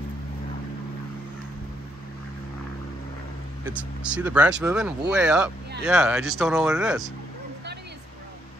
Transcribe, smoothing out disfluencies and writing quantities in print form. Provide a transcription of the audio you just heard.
It's, see the branch moving way up? Yeah, I just don't know what it is. It's gotta be a squirrel.